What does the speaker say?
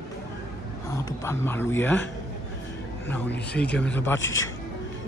O, tu pan maluje. Na ulicy idziemy zobaczyć.